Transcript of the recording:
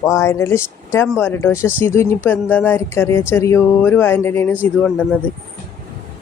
വാഴന്റെ ഇഷ്ടം പോലെ കേട്ടോ. പക്ഷെ സിധു ഇനിയിപ്പോൾ എന്താണെന്ന് ആർക്കറിയാം, ചെറിയൊരു വാഴന്റെ ഇലയാണ് സിധു കൊണ്ടുവന്നത്.